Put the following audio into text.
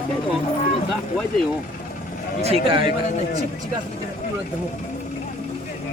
Chika.